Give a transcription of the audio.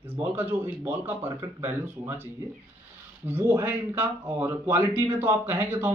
इस बॉल का जो एक बॉल का परफेक्ट बैलेंस होना चाहिए वो है इनका। और क्वालिटी में तो आप कहेंगे तो हम।